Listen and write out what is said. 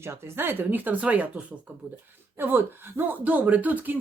Знаєте, в них там своя тусовка буде. Вот. Ну, добре, тут в кінці.